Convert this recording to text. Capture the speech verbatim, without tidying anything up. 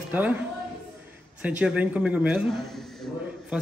Tá? Sentia bem comigo mesmo.